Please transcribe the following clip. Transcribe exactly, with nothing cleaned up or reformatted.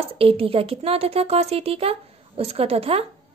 A T का कितना होता था? Cos A T का उसका होता था।